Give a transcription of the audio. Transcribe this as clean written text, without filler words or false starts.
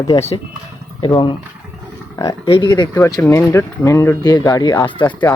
আসে। এবং এইদিকে দেখতে পাচ্ছি মেন রোড দিয়ে গাড়ি আস্তে আস্তে।